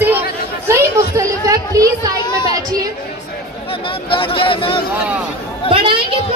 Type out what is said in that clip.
सही मुख्तलिफ है, प्लीज साइड में बैठिए। बढ़ाएंगे।